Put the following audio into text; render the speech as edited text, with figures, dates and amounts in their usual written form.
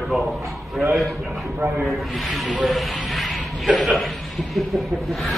Really? Yeah. You probably you should wear it.